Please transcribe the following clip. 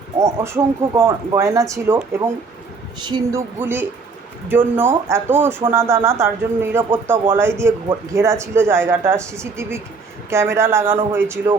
অসংখ্য গয়না ছিল এবং সিন্দুকগুলির জন্য এত সোনাদানা, তার জন্য নিরাপত্তা বলয় দিয়ে ঘেরা ছিল জায়গাটা। সিসিটিভি ক্যামেরা লাগানো হয়েছিল।